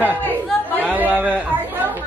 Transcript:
I love it.